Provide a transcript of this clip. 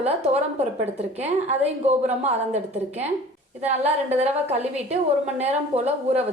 துவரம் பருப்பு எடுத்திருக்கேன். அதையும் கோபுரமாக அளந்து எடுத்திருக்கேன். இதை நல்லா 2 தடவை கழுவிட்டு 1 மணி நேரம் போல் ஊற.